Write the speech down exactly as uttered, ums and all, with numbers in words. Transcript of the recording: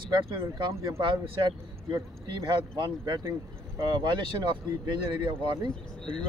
Batsman will come, the umpire will said your team has one batting uh, violation of the danger area warning. So you